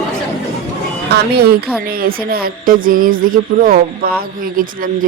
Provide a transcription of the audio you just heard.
আমি এইখানে এসে না একটা জিনিস দেখে পুরো অবাক হয়ে গেছিলাম।